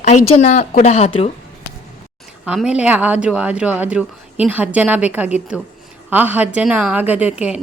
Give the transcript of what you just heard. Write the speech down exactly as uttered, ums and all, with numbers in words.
ಐದು ಜನ ಕೂಡ ಆದರು. ಆಮೇಲೆ ಆದರು ಆದರು ಆದರು ಇನ್ನು ಹತ್ತು ಜನ ಬೇಕಾಗಿತ್ತು. ಆ ಹತ್ತು ಜನ ಆಗೋದಕ್ಕೆ.